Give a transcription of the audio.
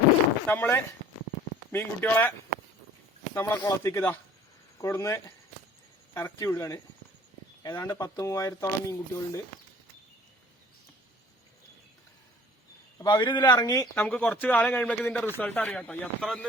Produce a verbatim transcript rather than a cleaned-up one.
നമ്മള് മീൻകുട്ടികളെ നമ്മളെ കുളത്തേക്ക് ഇതാ കൊടുന്ന് ഇറക്കി വിടുകയാണ്. ഏതാണ്ട് പത്ത് മൂവായിരത്തോളം മീൻകുട്ടികളുണ്ട്. അപ്പൊ അവരിതിൽ ഇറങ്ങി നമുക്ക് കുറച്ച് കാലം കഴിയുമ്പോഴേക്ക് ഇതിന്റെ റിസൾട്ട് അറിയാം കേട്ടോ. എത്ര.